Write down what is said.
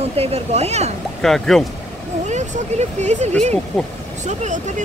Não tem vergonha? Cagão. Olha só o que ele fez ali. Fez cocô. Só pra, eu tava.